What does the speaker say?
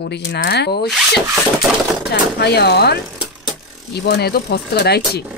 오리지널. 오, 슛! 자, 과연 이번에도 버스트가 날지.